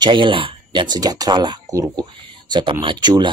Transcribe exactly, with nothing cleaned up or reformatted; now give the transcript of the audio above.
Jayalah dan sejahteralah guruku, serta majulah.